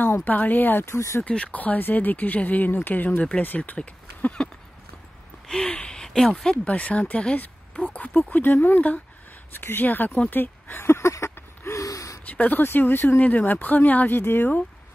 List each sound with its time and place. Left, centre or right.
0.0 s speech: left
0.8 s speech: left
1.2 s speech: left
5.5 s speech: centre
6.7 s speech: left
9.5 s a sound: left
11.8 s gasp: left
12.3 s speech: left